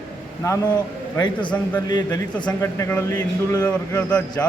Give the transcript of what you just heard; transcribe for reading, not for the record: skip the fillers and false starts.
ನಾನು ರೈತ ಸಂಘದಲ್ಲಿ, ದಲಿತ ಸಂಘಟನೆಗಳಲ್ಲಿ, ಹಿಂದುಳಿದ ವರ್ಗದ.